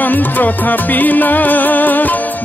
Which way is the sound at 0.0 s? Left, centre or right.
Left.